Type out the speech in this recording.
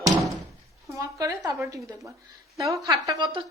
Homework করে তারপর TV দেখবা। দেখো খাটটা কত।